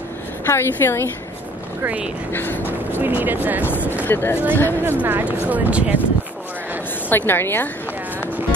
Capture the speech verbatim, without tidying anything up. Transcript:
How are you feeling? Great. We needed this. Did this. I feel like I'm in a magical enchanted forest. Like Narnia? Yeah.